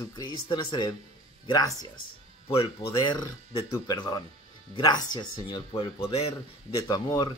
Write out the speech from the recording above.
Jesucristo de Nazaret, gracias por el poder de tu perdón. Gracias, Señor, por el poder de tu amor.